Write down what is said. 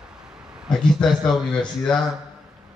Aquí está esta universidad.